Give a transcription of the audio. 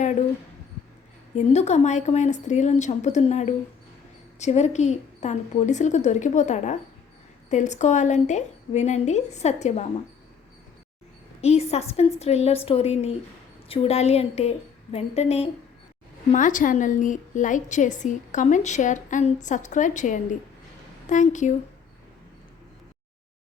ఎందుకు అమాయకమైన స్త్రీలను చంపుతున్నాడు? చివరికి తాను పోలీసులకు దొరికిపోతాడా? తెలుసుకోవాలంటే వినండి సత్యభామ. ఈ సస్పెన్స్ థ్రిల్లర్ స్టోరీని చూడాలి అంటే వెంటనే మా ఛానల్ని లైక్ చేసి, comment, share and subscribe చేయండి. Thank you.